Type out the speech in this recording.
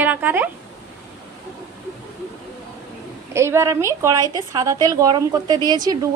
আকারে। এইবার আমি কড়াইতে সাদা তেল গরম করতে দিয়েছি।